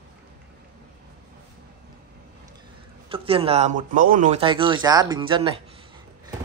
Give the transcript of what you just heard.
Trước tiên là một mẫu nồi Tiger giá bình dân này.